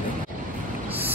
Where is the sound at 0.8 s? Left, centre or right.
Centre.